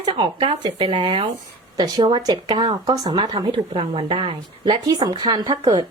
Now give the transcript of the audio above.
จะออก 97 ไปแล้ว แต่เชื่อว่า 79 ก็สามารถทำให้ถูกรางวัลได้ และที่สำคัญถ้าเกิด